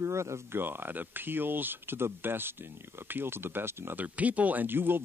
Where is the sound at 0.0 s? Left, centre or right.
Right.